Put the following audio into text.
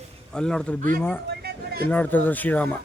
ಅಲ್ಲಿ ನೋಡ್ತಾರೆ ಭೀಮ, ಇಲ್ಲಿ ನೋಡ್ತಾ ಇದ್ದಾರೆ ಶ್ರೀರಾಮ.